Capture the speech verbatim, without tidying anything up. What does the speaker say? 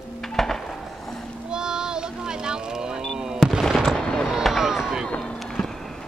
Whoa, look how high that one's going. Oh, oh, that's a big one.